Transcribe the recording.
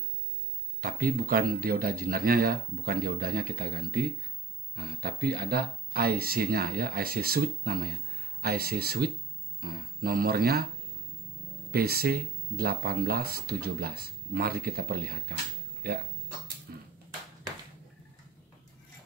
Tapi bukan dioda zenernya ya, bukan diodanya kita ganti. Nah, tapi ada IC-nya ya, IC switch namanya. IC switch, nah, nomornya PC 1817. Mari kita perlihatkan ya.